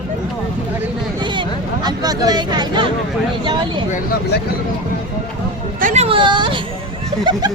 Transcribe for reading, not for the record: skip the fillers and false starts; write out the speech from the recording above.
आम्ही बाजूला एक आहे ना, ह्याच्यावाली आहे. तर ना मग.